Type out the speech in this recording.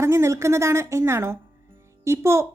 നിൽക്കുന്നതാണ് എന്നാണോ? ഇപ്പോൾ?